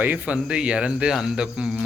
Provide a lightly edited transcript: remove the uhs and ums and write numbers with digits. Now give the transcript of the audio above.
Wife வந்து இறந்து அந்த.